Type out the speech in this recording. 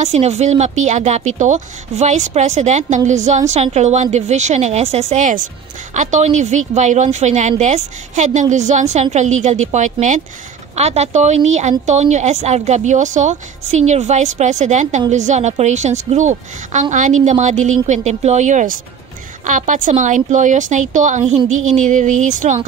Sina Vilma P. Agapito, Vice President ng Luzon Central 1 Division ng SSS, Attorney Vic Byron Fernandez, Head ng Luzon Central Legal Department, at Attorney Antonio S. Argabioso, Senior Vice President ng Luzon Operations Group, ang anim na mga delinquent employers. Apat sa mga employers na ito ang hindi inirehistro ang